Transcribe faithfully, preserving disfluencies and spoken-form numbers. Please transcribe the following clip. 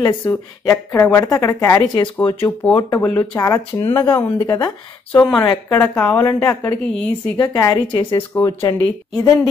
ఎక్కడ పడితే అక్కడ క్యారీ చేసుకోవచ్చు. పోర్టబుల్, చాలా చిన్నగా ఉంది కదా, సో మనం ఎక్కడ కావాలంటే అక్కడికి ఈజీగా క్యారీ చేసేసుకోవచ్చండి. ఇదండి.